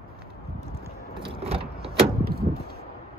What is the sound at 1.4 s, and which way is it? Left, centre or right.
Vehicle, right.